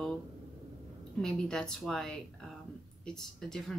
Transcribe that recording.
Maybe that's why it's a different